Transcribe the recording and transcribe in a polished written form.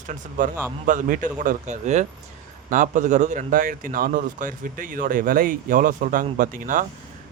டிஸ்டன்ஸ்னு பாருங்கள், 50 மீட்டர் கூட இருக்காது. 40க்கு 60, 2400 ஸ்கொயர் ஃபீட்டு. இதோடைய விலை எவ்வளோ சொல்கிறாங்கன்னு பார்த்தீங்கன்னா